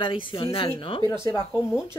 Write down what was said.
Tradicional, ¿no? Pero se bajó mucho.